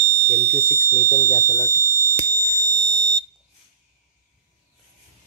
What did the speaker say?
MQ6 methane gas alert.